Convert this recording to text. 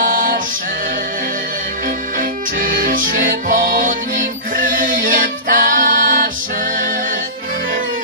Czy się pod nim kryje ptaszek?